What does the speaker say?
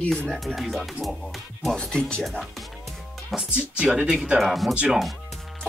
ディズニー。もうスティッチやな。まあ、スティッチが出てきたらもちろん。